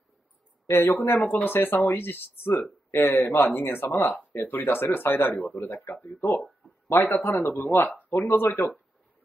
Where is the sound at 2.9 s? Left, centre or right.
Left.